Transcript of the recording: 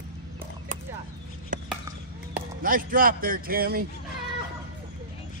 Good shot. Nice drop there, Tammy.